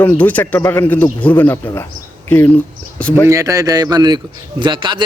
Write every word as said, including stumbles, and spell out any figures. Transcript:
দুই চারটা বাগান কিন্তু ঘুরবেন আপনারা কি ভাই? এটা এটা মানে যা কাজে।